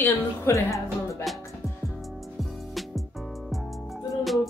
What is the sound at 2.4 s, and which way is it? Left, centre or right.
Music, centre.